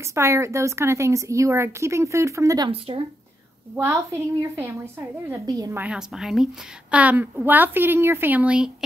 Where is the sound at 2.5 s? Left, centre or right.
Right.